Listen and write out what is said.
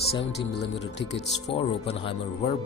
70mm tickets for Oppenheimer were